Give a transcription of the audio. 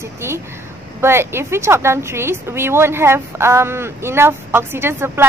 But if we chop down trees, we won't have enough oxygen supply.